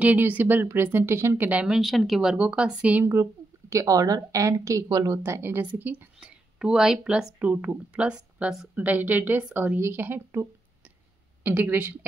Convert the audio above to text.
Irreducible representation के dimension के वर्गों का सेम ग्रुप के ऑर्डर n के इक्वल होता है, जैसे कि 2i plus 2 2 plus plus dash dash dash, और ये क्या है 2 इंटीग्रेशन।